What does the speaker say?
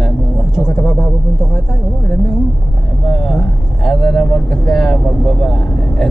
Ano? Atsu kata baba buntuk ata, o, alam mo. Ano naman kasi magbaba.